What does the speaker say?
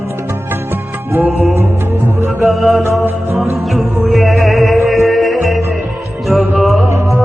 Mor ganor juye jogot.